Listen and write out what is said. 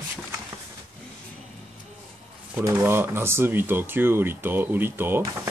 これはナスビとキュウリとウリと。